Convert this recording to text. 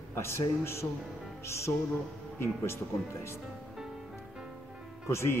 Ha senso solo in questo contesto. Così.